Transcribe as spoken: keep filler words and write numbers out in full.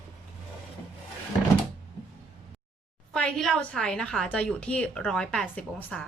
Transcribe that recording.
ไฟที่เราใช้นะคะจะอยู่ที่ หนึ่งร้อยแปดสิบ องศา